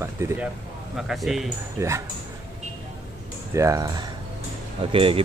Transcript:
Pak Didik. Ya, terima kasih. Ya. Ya. Oke.